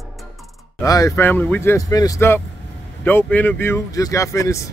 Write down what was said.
All right, family, we just finished up. Dope interview. Just got finished.